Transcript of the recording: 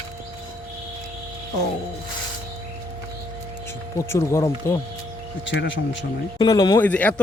ও প্রচুর গরম তো। আচ্ছা, এটা সমস্যা নাই। শুনলাম এই যে এত।